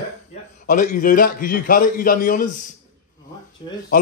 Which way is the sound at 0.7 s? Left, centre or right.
Left.